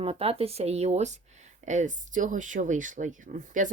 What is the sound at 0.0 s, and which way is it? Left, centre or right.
Speech, right.